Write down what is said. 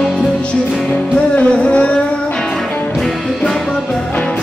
Location, yeah. Pick up my bags.